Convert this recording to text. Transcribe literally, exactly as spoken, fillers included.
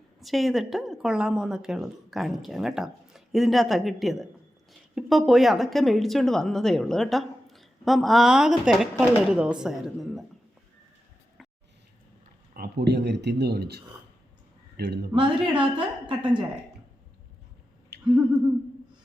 ചെയ്തിട്ട് കൊള്ളാമോ എന്നൊക്കെ ഉള്ളത് കാണിക്കാം കേട്ടോ. ഇതിന്റെ അകത്താണ് കിട്ടിയത്. ഇപ്പോൾ പോയി അതൊക്കെ മേടിച്ചുകൊണ്ട് വന്നതേ ഉള്ളൂ കേട്ടോ. അപ്പം ആകെ തിരക്കുള്ളൊരു ദിവസമായിരുന്നു ഇന്ന്. ആ പൊടി അങ്ങനെ തിന്ന് കാണിച്ചു ഇടുന്ന. മധുരം ഇടാത്ത കട്ടൻ ചായ.